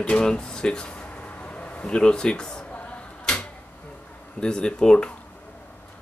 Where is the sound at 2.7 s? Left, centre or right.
Left.